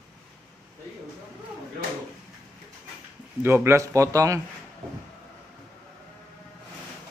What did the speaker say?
12 potong.